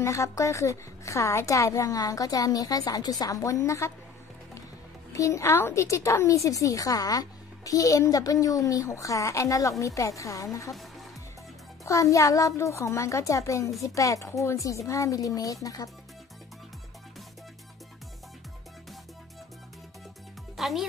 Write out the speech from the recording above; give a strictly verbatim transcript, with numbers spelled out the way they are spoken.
นะครับ ก็คือขาจ่ายพลังงานก็จะมีแค่ สามจุดสาม โวลต์นะครับ Pin out ดิจิตอลมี สิบสี่ ขา พี เอ็ม ดับเบิลยู มี หก ขา Analog มี แปด ขานะครับ ความยาวรอบลูกของมันก็จะเป็น สิบแปดคูณสี่สิบห้า มิลลิเมตรนะครับ ตอนนี้